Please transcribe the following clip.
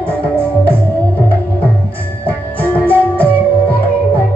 இந்த கண்கள்.